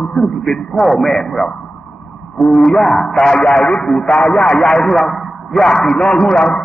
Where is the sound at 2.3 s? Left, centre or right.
Centre.